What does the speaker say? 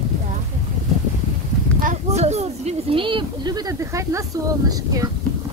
Да. Змеи любят отдыхать на солнышке.